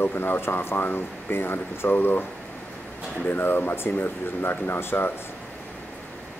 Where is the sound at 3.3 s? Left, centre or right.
Left.